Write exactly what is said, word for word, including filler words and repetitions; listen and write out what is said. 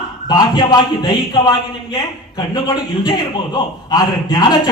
ಬಾಹ್ಯವಾಗಿ ದೈಹಿಕವಾಗಿ ನಿಮ್ಗೆ ಕಣ್ಣುಗಳು ಇಲ್ಲದೆ ಇರ್ಬೋದು, ಆದ್ರೆ ಜ್ಞಾನ.